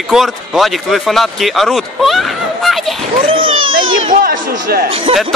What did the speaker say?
Рекорд. Владик, твои фанатки орут. Да ебашь уже! Это.